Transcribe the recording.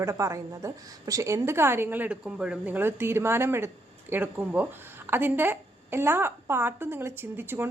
ഇവിടെ പറയുന്നത്. പക്ഷെ എന്ത് കാര്യങ്ങൾ എടുക്കുമ്പോഴും നിങ്ങൾ തീരുമാനം എടുക്കുമ്പോൾ അതിന്റെ എല്ലാ പാർട്ടും നിങ്ങൾ ചിന്തിച്ചുകൊണ്ട്.